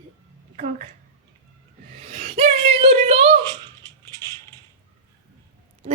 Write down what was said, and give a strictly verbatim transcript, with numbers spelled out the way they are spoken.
Kalk.